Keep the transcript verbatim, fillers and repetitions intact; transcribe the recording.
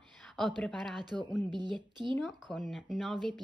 Ho preparato un bigliettino con nove.